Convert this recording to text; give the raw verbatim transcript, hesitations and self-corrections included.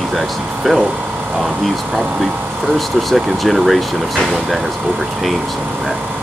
He's actually felt. Um, he's probably first or second generation of someone that has overcame some of that.